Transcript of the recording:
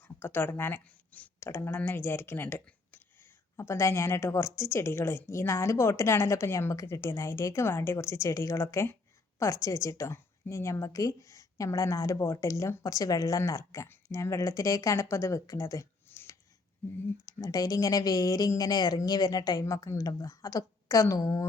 ഒക്കെ തുടങ്ങണമെന്ന് വിചാരിക്കുന്നുണ്ട്. അപ്പോൾ എന്താ ഞാനിട്ടോ കുറച്ച് ചെടികൾ, ഈ 4 ബോട്ടിലാണല്ലോ ഇപ്പോൾ ഞമ്മക്ക് കിട്ടിയത്. അതിലേക്ക് വേണ്ടി കുറച്ച് ചെടികളൊക്കെ പറിച്ച് വെച്ചിട്ടോ. ഇനി ഞമ്മക്ക് നമ്മളെ 4 ബോട്ടിലും കുറച്ച് വെള്ളം നിറക്കാം. ഞാൻ വെള്ളത്തിലേക്കാണ് ഇപ്പോൾ അത് വെക്കുന്നത്. എന്നിട്ട് അതിലിങ്ങനെ വേരിങ്ങനെ ഇറങ്ങി വരുന്ന ടൈമൊക്കെ ഉണ്ടല്ലോ, അതൊക്കെ.